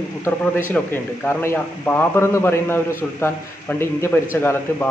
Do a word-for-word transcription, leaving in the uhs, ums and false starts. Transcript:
ഉത്തർപ്രദേശിലൊക്കെ ഉണ്ട്. കാരണം ഈ ബാബർ എന്ന് പറയുന്ന ഒരു സുൽത്താൻ പണ്ട് ഇന്ത്യ ഭരിച്ച കാലത്ത്.